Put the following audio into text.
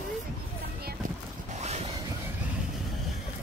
Ко мне.